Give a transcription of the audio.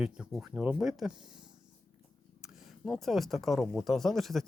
Літню кухню робити. Ну, це ось така робота. Залишиться.